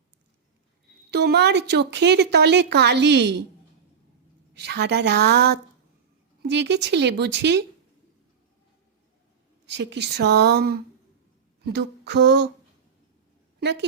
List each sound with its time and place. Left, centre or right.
1.1 s speech: right
4.5 s speech: right
9.6 s speech: right